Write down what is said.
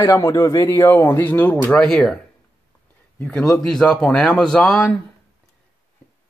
I'm going to do a video on these noodles right here. You can look these up on Amazon.